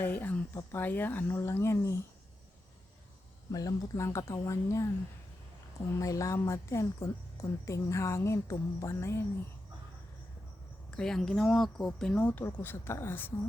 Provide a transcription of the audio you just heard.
Ay, ang papaya, ano lang yan eh. Malambot lang katawan yan. Kung may lamat yan, kunting hangin, tumba na yan eh. Kaya ang ginawa ko, pinutol ko sa taas. Oh.